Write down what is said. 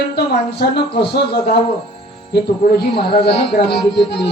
माणसानं कसं जगावं हे तुकडोजी महाराजांना ग्रामगीतेत लिहिलं.